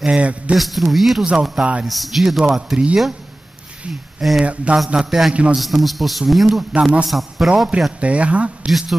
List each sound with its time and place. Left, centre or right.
0.0 s a man's voice: centre
0.6 s a man's voice: centre
4.2 s a man's voice: centre
5.3 s a man's voice: centre
5.6 s a man's voice: centre
6.7 s a man's voice: centre
7.1 s a man's voice: centre
8.0 s a man's voice: centre
8.6 s speech: centre